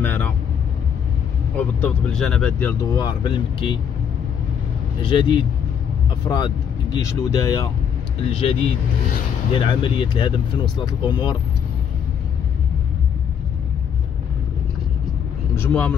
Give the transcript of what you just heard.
تمارة، وبالضبط بالجنبات ديال دوار بالمكي. جديد افراد جيش الودايه، الجديد ديال عملية الهدم فين وصلت الأمور. مجموعة من.